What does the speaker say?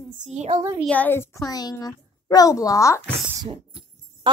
You can see Olivia is playing Roblox.